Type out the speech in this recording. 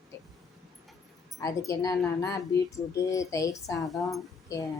அதுக்கு என்னென்னன்னா பீட்ரூட்டு, தயிர் சாதம்.